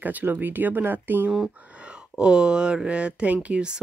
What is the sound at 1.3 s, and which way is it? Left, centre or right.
Speech, centre.